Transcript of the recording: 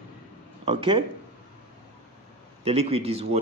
Okay? The liquid is water.